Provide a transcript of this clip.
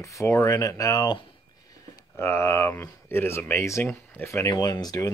4 in it now. It is amazing. If anyone's doing